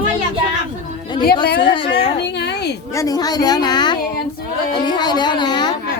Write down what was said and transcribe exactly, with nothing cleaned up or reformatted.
เรียกแล้ว ซื้อให้แล้ว นี่ไง ย่านิงให้แล้วนะ แอนซื้อ อันนี้ให้แล้วนะ